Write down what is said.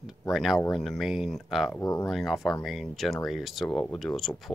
Right now we're in the main, we're running off our main generator. So what we'll do is we'll pull